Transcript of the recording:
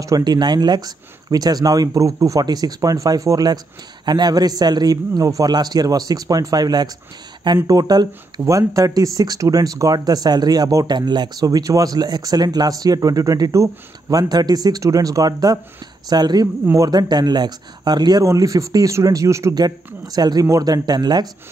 29 lakhs, which has now improved to 46.54 lakhs, and average salary for last year was 6.5 lakhs, and total 136 students got the salary above 10 lakhs, so which was excellent last year 2022. 136 students got the salary more than 10 lakhs. Earlier only 50 students used to get salary more than 10 lakhs.